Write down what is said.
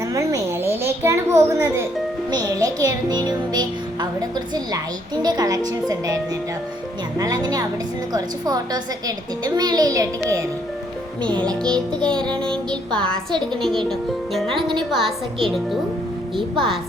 നമ്മൾ മേളയിലേക്കാണ് പോകുന്നത്. മേള കയറുന്നതിന് മുമ്പേ അവിടെ കുറച്ച് ലൈറ്റിന്റെ കളക്ഷൻസ് ഉണ്ടായിരുന്നു കേട്ടോ. ഞങ്ങളങ്ങനെ അവിടെ ചെന്ന് കുറച്ച് ഫോട്ടോസൊക്കെ എടുത്തിട്ട് മേളയിലോട്ട് കയറി. മേളക്കകത്ത് കയറണമെങ്കിൽ പാസ് എടുക്കണം കേട്ടോ. ഞങ്ങളങ്ങനെ പാസ്സൊക്കെ എടുത്തു. ഈ പാസ്.